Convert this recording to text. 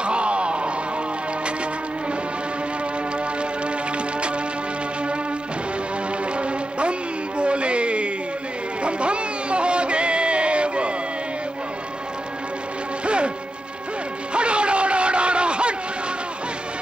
बम बोले बम बम महादेव। हट हट हट हट हट।